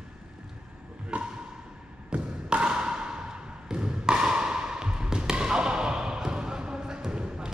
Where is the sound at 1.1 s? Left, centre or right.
Right.